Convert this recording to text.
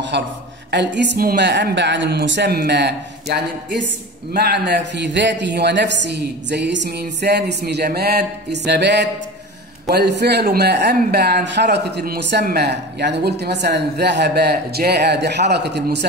حرف. الاسم ما أنبأ عن المسمى، يعني الاسم معنى في ذاته ونفسه، زي اسم إنسان، اسم جماد، اسم نبات. والفعل ما أنبأ عن حركة المسمى، يعني قلت مثلا ذهب، جاء، دي حركة المسمى.